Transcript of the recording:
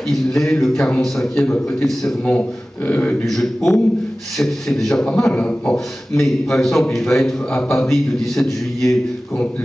Il est le 45e à prêter le serment du jeu de paume, c'est déjà pas mal. Hein. Bon. Mais par exemple, il va être à Paris le 17 juillet quand